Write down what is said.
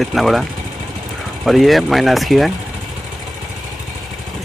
इतना बड़ा, और ये माइनस की है।